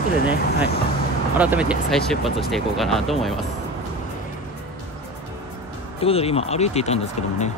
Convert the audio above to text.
ということでね、はい、改めて再出発していこうかなと思います。ということで今歩いていたんですけどもね、